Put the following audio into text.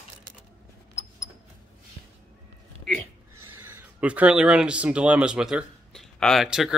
We've currently run into some dilemmas with her. I took her